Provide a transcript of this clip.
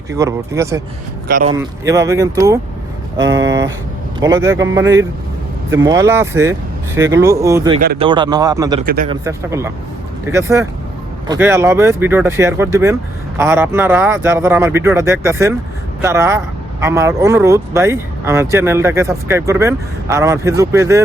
বিক্রি করবো, ঠিক আছে? কারণ এভাবে কিন্তু বলদিয়া কোম্পানির যে ময়লা আছে সেগুলো ও যে গাড়িতে ওঠানো হয়, আপনাদেরকে দেখানোর চেষ্টা করলাম, ঠিক আছে? ওকে, আল্লাহ হাফেজ। ভিডিওটা শেয়ার করে দিবেন। আর আপনারা যারা যারা আমার ভিডিওটা দেখতেছেন তারা আমার অনুরোধ ভাই, আমার চ্যানেলটাকে সাবস্ক্রাইব করবেন আর আমার ফেসবুক পেজে।